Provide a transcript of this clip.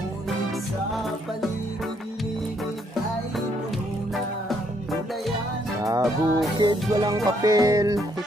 Sa paligid-ligid ay puno ng gulayan. Sa bukid walang papel.